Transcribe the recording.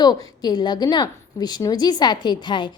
કે લગ્ન વિષ્ણુજી સાથે થાય.